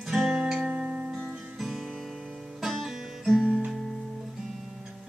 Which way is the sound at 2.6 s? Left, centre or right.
Centre.